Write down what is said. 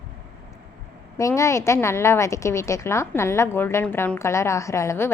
வெங்காயத்தை நல்லா வதக்கி விட்டுக்கலாம். நல்லா golden brown colour ஆகிற அளவு.